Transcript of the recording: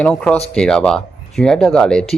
လုံး cross နေတာပါ။ United ကလည်းထိ